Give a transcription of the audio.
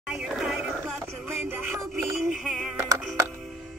Firefighters love to lend a helping hand.